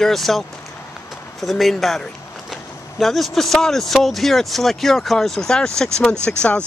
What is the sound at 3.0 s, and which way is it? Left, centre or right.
Speech, centre.